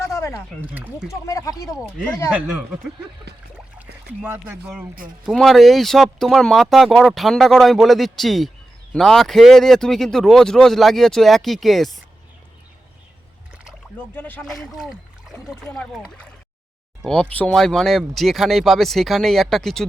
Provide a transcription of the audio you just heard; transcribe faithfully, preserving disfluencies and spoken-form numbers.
হবে না, মুখ চোখ মেরে ফাটিয়ে দেবো। এই গেল, মাথা গরম কর। তোমার এই সব, তোমার মাথা গরম ঠান্ডা করো, আমি বলে দিচ্ছি। না খেয়ে দিয়ে তুমি কিন্তু রোজ রোজ লাগিয়েছো একই কেস। লোকজনের সামনে কিন্তু জুতো ছুঁড়ে মারবো। সব সময় মানে যেখানেই পাবে সেখানেই একটা কিছু।